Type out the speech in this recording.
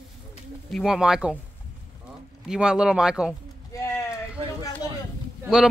You want Michael. Huh? You want little Michael. Yeah, you don't got little. Little.